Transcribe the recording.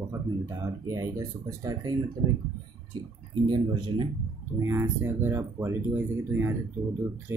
बहुत मिलता है। और ये आइजा सुपरस्टार का ही मतलब एक इंडियन वर्जन है। तो यहाँ से अगर आप क्वालिटी वाइज देखें तो यहाँ से 2 2 3।